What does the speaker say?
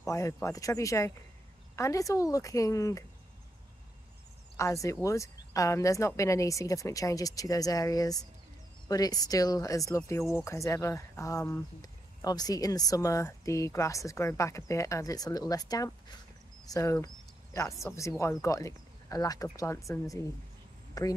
by the trebuchet, and it's all looking as it would. There's not been any significant changes to those areas, but it's still as lovely a walk as ever. Obviously in the summer the grass has grown back a bit and it's a little less damp, so that's obviously why we've got a lack of plants and the green.